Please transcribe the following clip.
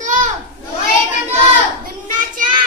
दो एकम दो, दुन्ना चार।